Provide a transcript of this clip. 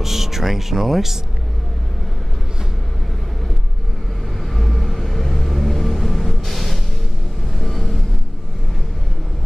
Strange noise.